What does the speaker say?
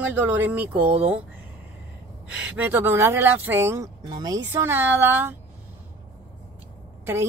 El dolor en mi codo. Me tomé una Relafen, no me hizo nada. 3.